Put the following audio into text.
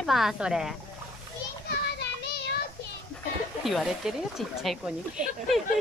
ば、それ。言われてるよ、ちっちゃい子に。